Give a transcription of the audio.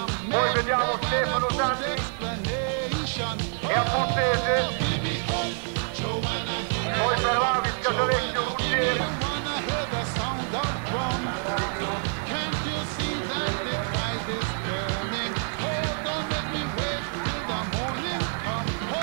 Poi vediamo Stefano Zanni e Abruzzese, poi Ferrari, Casalecchio, Ruggeri. Can't you see that the tide is turning? Oh, don't let me wait till the morning come.